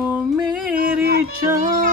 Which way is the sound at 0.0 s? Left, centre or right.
Centre.